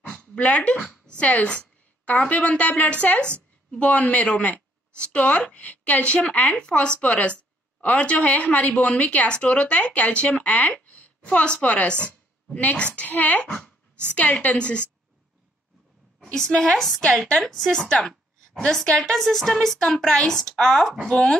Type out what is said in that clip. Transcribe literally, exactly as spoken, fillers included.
Blood cells कहाँ पे बनता है blood cells? Bone marrow में। Store calcium and phosphorus. और जो है हमारी बोन में क्या स्टोर होता है? Calcium and phosphorus. Next है स्केलेटन सिस्टम। इसमें है skeleton system. The skeleton system is comprised of bone.